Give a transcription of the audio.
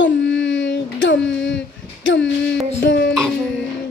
Dum, dum, dum, boom.